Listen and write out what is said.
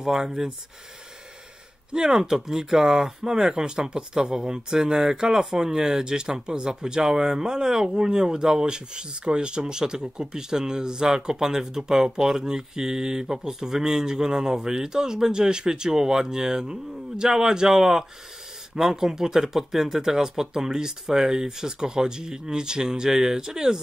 Więc nie mam topnika, mam jakąś tam podstawową cynę, kalafonię gdzieś tam zapodziałem, ale ogólnie udało się wszystko. Jeszcze muszę tylko kupić ten zakopany w dupę opornik i po prostu wymienić go na nowy. I to już będzie świeciło ładnie. Działa, działa. Mam komputer podpięty teraz pod tą listwę i wszystko chodzi, nic się nie dzieje, czyli jest.